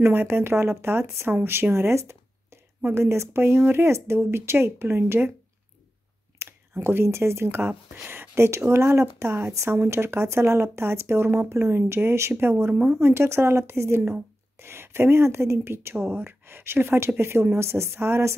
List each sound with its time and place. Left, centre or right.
0.0 s speech: right
1.3 s speech: right
6.3 s speech: right
8.5 s speech: right
9.8 s speech: right